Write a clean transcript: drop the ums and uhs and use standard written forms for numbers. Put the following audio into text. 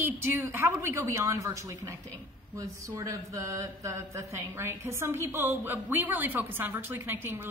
How would we go beyond virtually connecting was sort of the thing, right? Because some people, we really focus on virtually connecting.